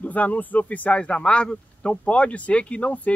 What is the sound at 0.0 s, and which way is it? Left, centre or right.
Speech, left.